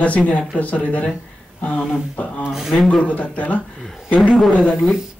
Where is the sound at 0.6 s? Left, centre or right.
Left.